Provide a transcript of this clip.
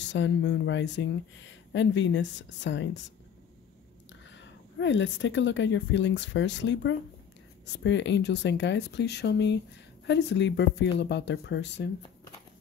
Sun, Moon, Rising, and Venus signs. All right, let's take a look at your feelings first, Libra. Spirit, angels, and guides, please show me, how does Libra feel about their person?